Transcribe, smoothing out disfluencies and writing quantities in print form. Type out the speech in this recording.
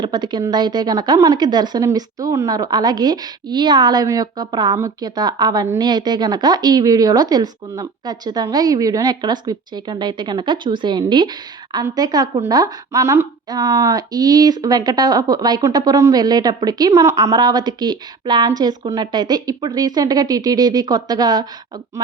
తిరుపతి కింద అయితే గనక మనకి దర్శనమిస్తూ ఉన్నారు. అలాగే ఈ ఆలయం యొక్క ప్రాముఖ్యత అవన్నీ అయితే గనక ఈ వీడియోలో తెలుసుకుందాం. ఖచ్చితంగా ఈ వీడియోని ఎక్కడ స్కిప్ చేయకుండా అయితే గనక చూసేయండి. అంతేకాకుండా మనం ఈ వైకుంఠపురం వెళ్ళేటప్పటికి మనం అమరావతికి ప్లాన్ చేసుకున్నట్టయితే ఇప్పుడు రీసెంట్గా టీటీడీది కొత్తగా.